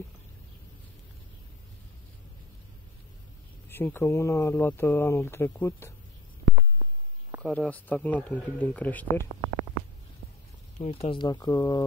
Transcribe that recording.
Și încă una luată anul trecut, care a stagnat un pic din creșteri. Nu uitați, dacă